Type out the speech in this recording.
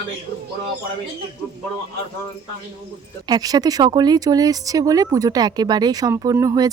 একসাথে সকলেই চলে এসছে বলে পুজোটা একেবারেই সম্পূর্ণ হয়ে।